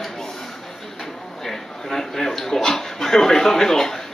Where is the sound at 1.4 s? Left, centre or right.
Centre.